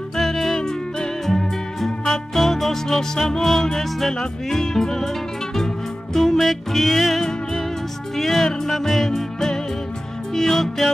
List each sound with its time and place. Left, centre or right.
0.1 s music: centre